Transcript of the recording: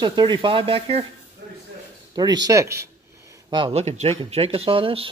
Is it 35 back here? 36. 36. Wow, look at Jacob. Jacob saw this.